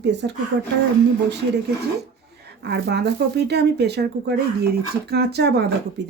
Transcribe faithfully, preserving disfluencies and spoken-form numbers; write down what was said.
Pressure কুকারটা এমনি বসিয়ে রেখেছি, আর বাঁধাকপিটা আমি প্রেসার কুকারেই দিয়ে দিচ্ছি, কাঁচা বাঁধাকপি।